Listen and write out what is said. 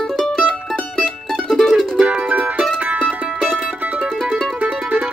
(no speech)